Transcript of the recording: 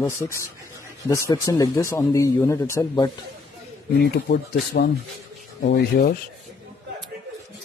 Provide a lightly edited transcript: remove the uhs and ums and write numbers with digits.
6. This fits in like this on the unit itself, but you need to put this one over here.